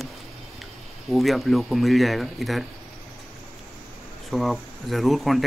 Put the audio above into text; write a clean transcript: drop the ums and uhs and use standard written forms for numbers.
वो भी आप लोगों को मिल जाएगा इधर। सो आप ज़रूर कॉन्टेक्ट।